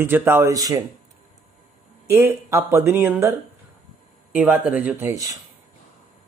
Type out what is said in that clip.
જતા હોય છે. એ આ પદની અંદર એ વાત રજૂ થઈ છે.